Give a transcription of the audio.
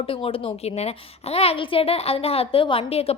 ഇങ്ങോട്ടും നോക്കിയിരുന്നേനെ. അങ്ങനെ അഖിൽ ചേട്ടൻ അതിന്റെ അകത്ത് വണ്ടിയൊക്കെ.